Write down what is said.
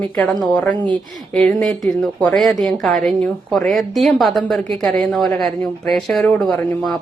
കിടന്നുറങ്ങി എഴുന്നേറ്റിരുന്നു. കുറേയധികം കരഞ്ഞു, കുറേയധികം പദം പെറുക്കി കരയുന്ന പോലെ കരഞ്ഞു. പ്രേക്ഷകരോട് പറഞ്ഞു.